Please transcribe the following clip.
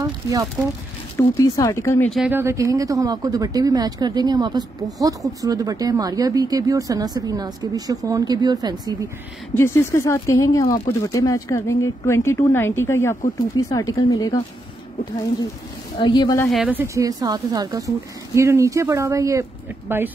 ये आपको 2 piece article मिल जाएगा। अगर कहेंगे तो हम आपको दुपट्टे भी मैच कर देंगे। हमारे पास बहुत खूबसूरत दुपट्टे हैं, मारिया बी के भी और सना सफीनाज के भी, शिफॉन के भी और फैंसी भी। जिस जिसके साथ कहेंगे हम आपको दुपट्टे मैच कर देंगे। 2290 का ये आपको 2 पीस आर्टिकल मिलेगा। उठाएं जी। ये वाला है वैसे 6-7 हज़ार का सूट। ये जो नीचे पड़ा हुआ है ये 22।